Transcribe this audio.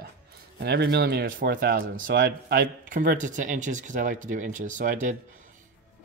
And every millimeter is 4,000. So I convert it to inches because I like to do inches. So I did